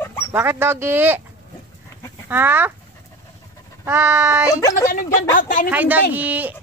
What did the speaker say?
Bakit, doggy? Ha? Hi! Huwag ka mag-ano dyan, bawal tayo ng Hi, doggy!